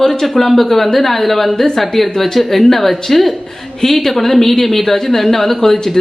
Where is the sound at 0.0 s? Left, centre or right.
Centre.